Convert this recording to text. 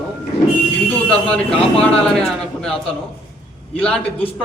హిందూ ధర్మాన్ని కాపాడాలని అనుకునే అతను ఇలాంటి.